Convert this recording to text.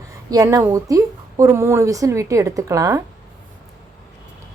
எண்ணெய் ஊற்றி ஒரு 3 விசில் விட்டு எடுத்துக்கலாம்.